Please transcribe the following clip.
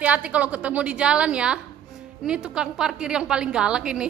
Hati-hati kalau ketemu di jalan ya. Ini tukang parkir yang paling galak ini.